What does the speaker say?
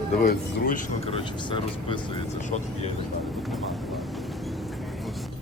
Дивись, зручно, коротше, все розписується. Що тут є, не знаю. Тут нема.